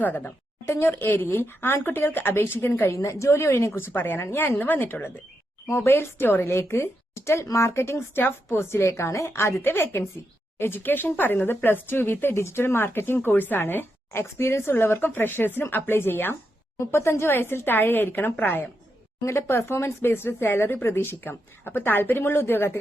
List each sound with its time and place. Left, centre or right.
0.0 s a woman's voice: left
2.9 s a woman's voice: left
3.8 s speech: left
5.6 s a woman's voice: left
16.3 s speech: left
19.2 s speech: left